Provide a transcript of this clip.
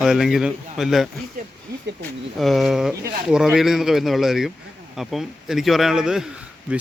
അതല്ലെങ്കിൽ വല്ല ഉറവയിൽ നിന്നൊക്കെ വരുന്ന വെള്ളമായിരിക്കും. അപ്പം എനിക്ക് പറയാനുള്ളത്,